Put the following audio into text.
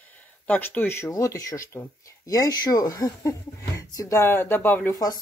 Так, что еще? Вот еще что. Я еще сюда добавлю фасоль.